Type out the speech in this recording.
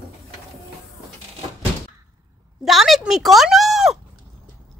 ¡Dame mi cono!